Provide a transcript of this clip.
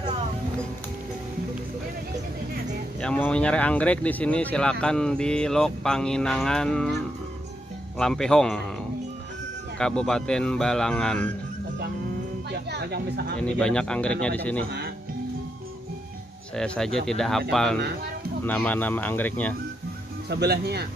Yang mau nyari anggrek di sini silakan di Lok Panginangan Lampihong, Kabupaten Balangan. Ini banyak anggreknya di sini. Saya saja tidak hafal nama-nama anggreknya. Sebelahnya.